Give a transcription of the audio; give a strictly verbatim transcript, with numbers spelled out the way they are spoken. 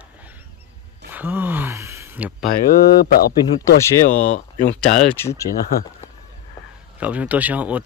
Nhập bài ơ bài ở bên hút to xe ở dùng trả lời chú chuyện à. Ở bên to xe.